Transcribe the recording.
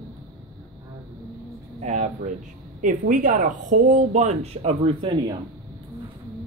Average. If we got a whole bunch of ruthenium,